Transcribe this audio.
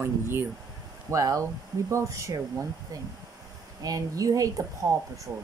You. Well, we both share one thing. And you hate the Paw Patrol.